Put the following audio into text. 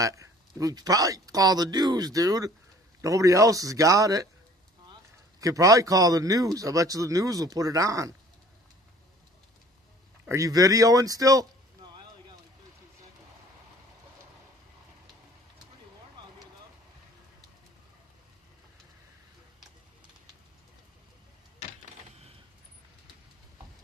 We could probably call the news, dude. Nobody else has got it. Huh? Could probably call the news. I bet you the news will put it on. Are you videoing still? No, I only got like 13 seconds. It's pretty warm out here, though.